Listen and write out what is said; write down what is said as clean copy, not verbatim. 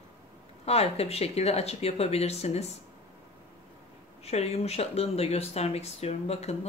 Harika bir şekilde açıp yapabilirsiniz. Şöyle yumuşaklığını da göstermek istiyorum. Bakın.